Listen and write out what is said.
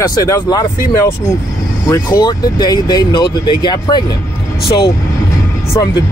I said, there's a lot of females who record the day they know that they got pregnant. So from the